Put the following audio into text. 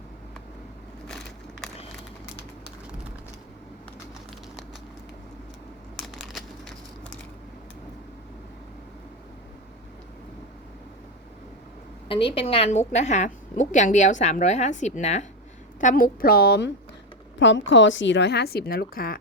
อันนี้เป็นงานมุกนะคะ มุกอย่างเดียว 350 นะ ถ้ามุกพร้อมคอ 450 นะลูกค้า